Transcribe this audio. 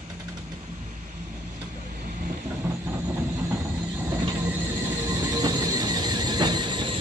(no speech)